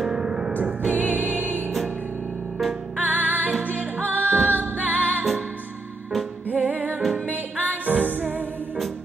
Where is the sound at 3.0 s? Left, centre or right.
Right.